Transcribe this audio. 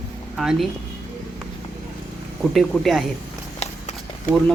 आणि कुठे कुठे आहेत पूर्ण.